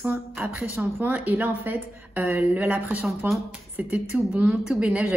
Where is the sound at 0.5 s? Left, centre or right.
Right.